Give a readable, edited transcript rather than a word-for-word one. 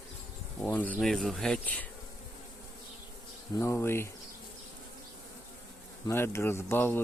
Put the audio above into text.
Вон знизу геть новий мед розбавлений.